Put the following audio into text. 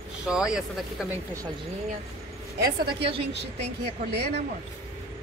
Joia, essa daqui também fechadinha. Essa daqui a gente tem que recolher, né, amor?